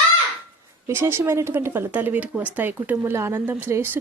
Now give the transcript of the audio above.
విశేషమైనటువంటి ఫలితాలు వీరికి వస్తాయి. కుటుంబంలో ఆనందం, శ్రేయస్సు.